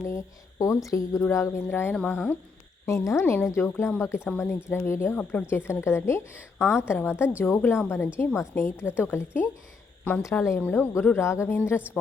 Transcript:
ఓం శ్రీ గురు రాఘవేంద్రాయ నమః. నిన్న నేను జోగులాంబకి సంబంధించిన వీడియో అప్లోడ్ చేశాను కదండి. ఆ తర్వాత జోగులాంబ నుంచి మా స్నేహితులతో కలిసి మంత్రాలయంలో గురు రాఘవేంద్ర.